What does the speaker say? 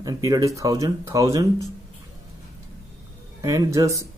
and period is 1000, 1000, and just